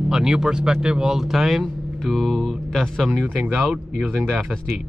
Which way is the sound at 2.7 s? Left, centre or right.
Centre.